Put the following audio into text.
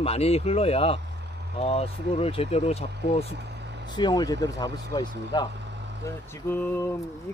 많이 흘러야 수고를 제대로 잡고 수형을 제대로 잡을 수가 있습니다. 그래서 지금 이